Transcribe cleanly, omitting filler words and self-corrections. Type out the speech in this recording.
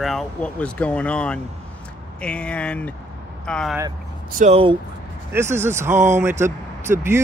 Out what was going on. And so this is his home. It's a beautiful.